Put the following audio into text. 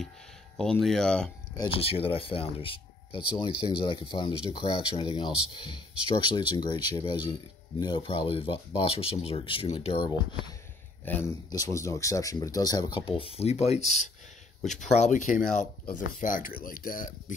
On the edges here that I found, that's the only things that I could find. There's no cracks or anything else. Structurally, it's in great shape. As you know, probably the Bosworth cymbals are extremely durable, and this one's no exception. But it does have a couple of flea bites, which probably came out of their factory like that.